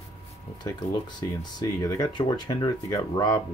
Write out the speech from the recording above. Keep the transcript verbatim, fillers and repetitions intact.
We'll take a look-see and see here. They got George Hendrick. They got Rob